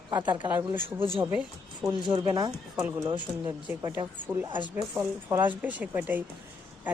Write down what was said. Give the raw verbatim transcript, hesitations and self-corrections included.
পাতার কালারগুলো সবুজ হবে, ফুল ঝরবে না, ফলগুলো সুন্দর। যে কয়টা ফুল আসবে, ফল ফল আসবে, সে কয়টাই।